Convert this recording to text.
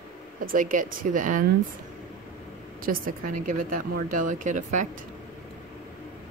As I get to the ends, just to kind of give it that more delicate effect.